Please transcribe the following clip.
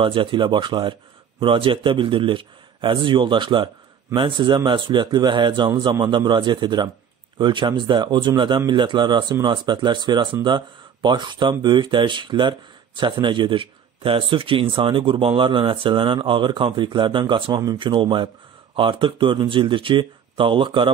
Müraciəti ilə başlayır. Müraciətdə bildirilir: Əziz yoldaşlar, mən sizə məsuliyyətli və həyəcanlı zamanda müraciət edirəm. Ölkəmizdə, o cümlədən millətlərarası münasibətlər sferasında baş tutan böyük dəyişikliklər çətinə gedir. Təəssüf ki, insani qurbanlarla nəticələnən ağır konfliktlərdən qaçmaq mümkün olmayıb. Artıq 4-cü ildir ki, Dağlıq Qarabağ